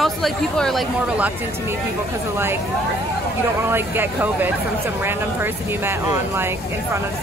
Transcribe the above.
Also, like, people are like more reluctant to meet people because they're like, you don't want to like get COVID from some random person you met on like in front of.